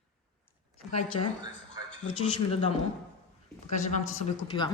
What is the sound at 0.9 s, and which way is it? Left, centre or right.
Speech, left.